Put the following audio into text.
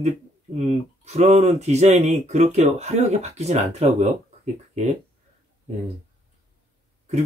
근데 브라운은 디자인이 그렇게 화려하게 바뀌진 않더라고요. 크게 크게. 예. 그리고.